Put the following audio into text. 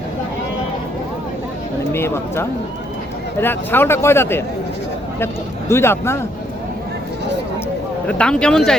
মানে মেয়ে বাচ্চা। এটা ছাগলটা কয় দাঁতের? এটা দুই দাঁত না? এটার দাম কেমন চাই?